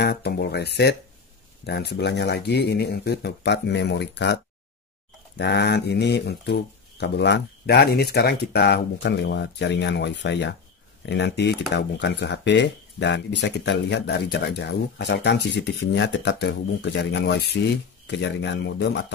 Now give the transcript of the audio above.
Tombol reset, dan sebelahnya lagi ini untuk tempat memory card, dan ini untuk kabelan. Dan ini sekarang kita hubungkan lewat jaringan WiFi ya. Ini nanti kita hubungkan ke HP dan bisa kita lihat dari jarak jauh, asalkan CCTV-nya tetap terhubung ke jaringan WiFi, ke jaringan modem atau